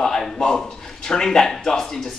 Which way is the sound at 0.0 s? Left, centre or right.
Centre.